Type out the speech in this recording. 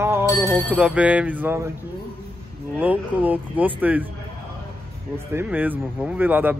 Hora o ronco da BM zona aqui. Louco, louco. Gostei. Gostei mesmo. Vamos ver lá da